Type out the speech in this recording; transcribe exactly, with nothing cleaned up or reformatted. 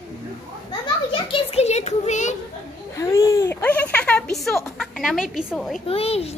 Maman, regarde qu'est-ce que j'ai trouvé. Ah oui. Uy, piso. Na may piso eh. Oui.